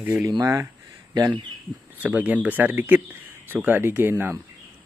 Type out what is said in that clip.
G5, dan sebagian besar dikit suka di G6.